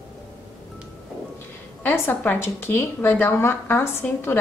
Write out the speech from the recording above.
Essa parte aqui vai dar uma acinturada.